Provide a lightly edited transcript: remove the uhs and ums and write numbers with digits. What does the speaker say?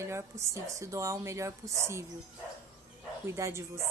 Melhor possível, se doar o melhor possível. Cuidar de você.